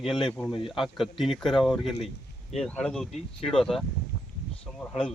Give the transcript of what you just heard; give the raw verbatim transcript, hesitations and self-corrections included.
गेलंय पूर्ण, म्हणजे अख्खं तीन एकरावर गेलंय. हे हळद होती, शेड होता समोर हळद.